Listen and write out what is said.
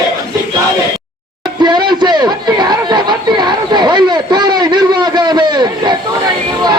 மத்திய அரசு, ரயில்வே துறை நிர்வாகமே.